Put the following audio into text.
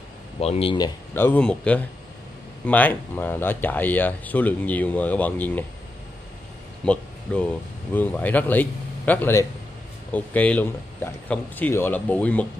Bạn nhìn này, đối với một cái máy mà đã chạy số lượng nhiều mà các bạn nhìn này, mực đồ vương vãi rất là ít, rất là đẹp, ok luôn, chạy không có xíu gọi là bụi mực.